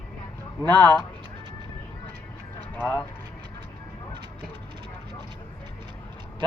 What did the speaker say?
ના. હા.